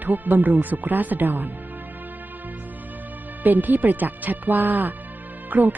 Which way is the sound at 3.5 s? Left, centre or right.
Right.